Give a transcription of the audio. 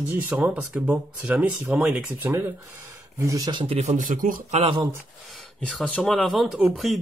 Dis sûrement parce que bon, c'est jamais si vraiment il est exceptionnel, vu que je cherche un téléphone de secours à la vente. Il sera sûrement à la vente au prix.